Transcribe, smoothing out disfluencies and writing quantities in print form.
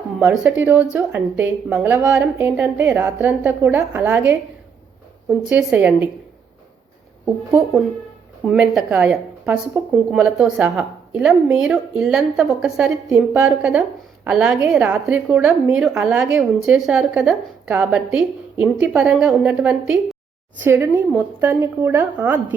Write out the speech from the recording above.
మరుసటి రోజు అంటే మంగళవారం ఏంటంటే రాత్రంతా కూడా అలాగే ఉంచేసేయండి. ఉప్పు, ఉమ్మెంతకాయ, పసుపు కుంకుమలతో సహా. ఇలా మీరు ఇల్లంతా ఒక్కసారి తింపారు కదా, అలాగే రాత్రి కూడా మీరు అలాగే ఉంచేశారు కదా. కాబట్టి ఇంటి పరంగా ఉన్నటువంటి చెడుని మొత్తాన్ని కూడా ఆ